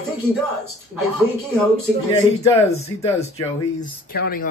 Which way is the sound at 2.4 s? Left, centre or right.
Centre.